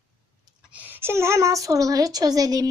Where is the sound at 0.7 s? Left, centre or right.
Right.